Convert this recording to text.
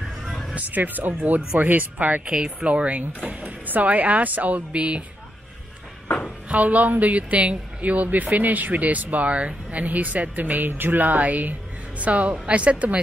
Strips of wood for his parquet flooring. So I asked Oldby, how long do you think you will be finished with this bar? And he said to me, July. So I said to